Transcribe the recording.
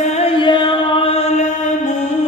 يعلمون.